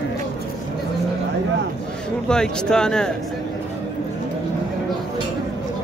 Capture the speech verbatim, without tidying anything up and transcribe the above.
Şurada iki tane.